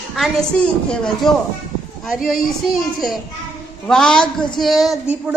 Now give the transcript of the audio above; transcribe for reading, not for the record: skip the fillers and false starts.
આને સિંહ કહેવાય. જો, આર્યો ઈ સિંહ છે, વાઘ છે, દીપડો.